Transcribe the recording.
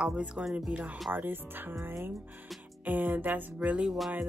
Always going to be the hardest time, and that's really why.